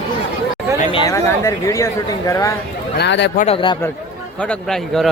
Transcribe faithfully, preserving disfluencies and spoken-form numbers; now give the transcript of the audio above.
અમે આવ્યા હતા અંદર વિડીયો શૂટિંગ કરવા, પણ આ બધા ફોટોગ્રાફર ફોટોગ્રાફી કરો.